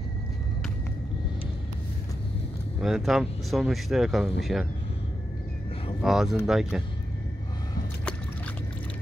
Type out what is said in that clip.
Yani tam son uçta yakalamış ya. Ağzındayken.